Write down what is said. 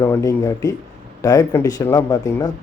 வண்டிங்காட்டி tyre கண்டிஷன்லாம் பார்த்தீங்கன்னா.